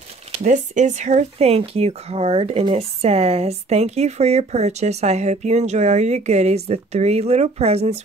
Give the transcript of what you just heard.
This is her thank you card, and it says, "Thank you for your purchase. I hope you enjoy all your goodies. The three little presents